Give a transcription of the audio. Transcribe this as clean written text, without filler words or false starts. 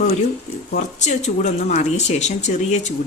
ഒരു കുറച്ച് ചൂടൊന്ന് മാറിയ ശേഷം ചെറിയ ചൂട്.